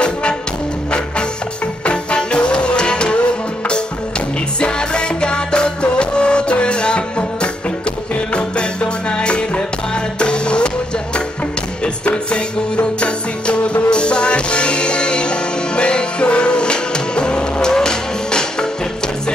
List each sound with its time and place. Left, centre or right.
0.0 s music: left
1.9 s music: left
4.6 s music: left
8.3 s music: left
12.3 s music: left